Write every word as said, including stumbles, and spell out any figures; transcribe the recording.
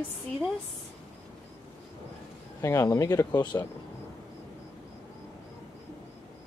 See this? Hang on, let me get a close-up.